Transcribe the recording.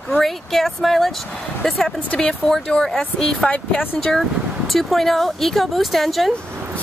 Great gas mileage. This happens to be a four-door SE 5-passenger 2.0 EcoBoost engine.